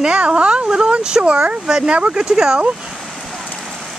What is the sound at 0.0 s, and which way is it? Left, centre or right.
Speech, right.